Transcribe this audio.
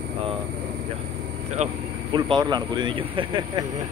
Full പവറിലാണ് പുലി നിൽക്കുന്നത്.